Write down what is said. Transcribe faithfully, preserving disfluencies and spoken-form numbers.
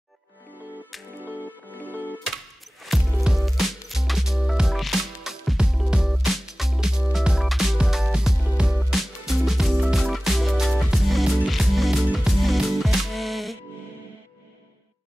(no speech)